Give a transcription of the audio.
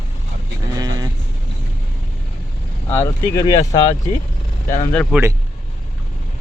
आरती करूया 6ची, त्यानंतर पुढे.